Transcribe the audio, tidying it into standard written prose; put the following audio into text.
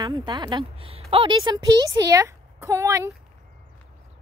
តាដឹង។ Oh, there's some peas here. Corn.